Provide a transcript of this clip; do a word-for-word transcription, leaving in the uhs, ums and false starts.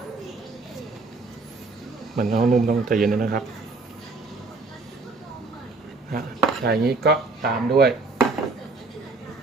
มันต้องนุ่มต้องใจเย็นด้วยนะครับ ฮะอย่างนี้ก็ตามด้วย